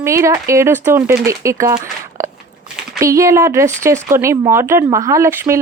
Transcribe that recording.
మీరా ఏడుస్తూ ఉంటుంది. ఇక పియ్యేలా డ్రెస్ చేసుకొని మోడ్రన్ మహాలక్ష్మి.